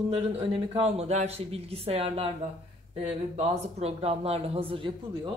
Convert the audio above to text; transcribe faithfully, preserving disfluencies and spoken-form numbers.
Bunların önemi kalmadı. Her şey bilgisayarlarla ve bazı programlarla hazır yapılıyor.